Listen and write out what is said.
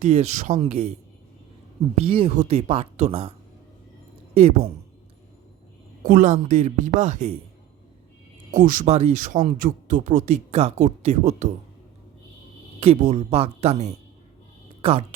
আত্মীয়ের সঙ্গে বিয়ে হতে পারত না এবং কুলানদের বিবাহে কুশবাড়ি সংযুক্ত প্রতিজ্ঞা করতে হতো। কেবল বাগদানে কার্য।